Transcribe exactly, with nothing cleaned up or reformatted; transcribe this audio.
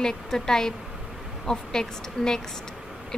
Select the type of text, next.